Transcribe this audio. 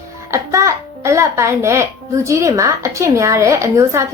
အသက်အလတ်ပိုင်းနဲ့လူကြီးတွေမှာအဖြစ်များတဲ့အမျိုးအစား။